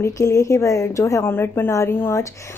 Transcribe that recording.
के लिए ही जो है ऑमलेट बना रही हूँ आज।